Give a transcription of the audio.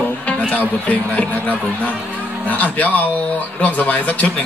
น่าจะเอาบทเพลงอะไรนะครับผมนะ เดี๋ยวเอาร่วมสมัยสักชุดหนึ่ง